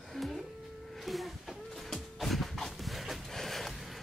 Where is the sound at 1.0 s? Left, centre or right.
Centre.